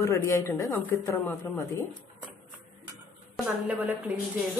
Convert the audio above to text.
Ready ആയിട്ടുണ്ട്. നമുക്ക് ഇത്ര മാത്രം മതി. നല്ലപോലെ ക്ലീൻ ചെയ്തു.